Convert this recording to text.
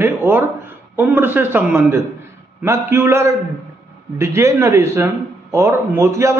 और उम्र से संबंधित मैक्यूलर डिजेनरेशन और मोतियाबिंद।